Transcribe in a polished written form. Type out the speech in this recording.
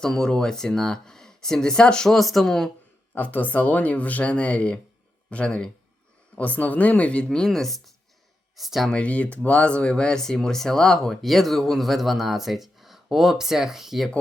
Році на 76-му автосалоні в Женеві. Основними відмінностями від базової версії Мурсілаго є двигун V12, обсяг якого